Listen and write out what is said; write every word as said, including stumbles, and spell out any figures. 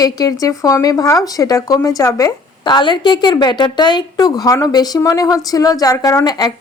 কেকের যে ফোমি ভাব সেটা কমে যাবে। তালের কেকের ব্যাটারটা একটু ঘন বেশি মনে হচ্ছিল, যার কারণে এক।